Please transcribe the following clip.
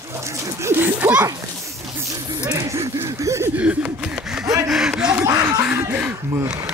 Mano.